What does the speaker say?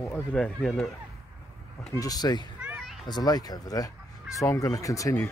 Over there, yeah, look, I can just see there's a lake over there. So I'm going to continue.